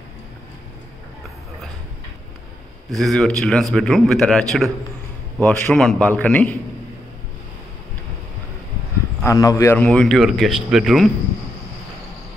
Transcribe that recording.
This is your children's bedroom with attached washroom and balcony. And now we are moving to your guest bedroom.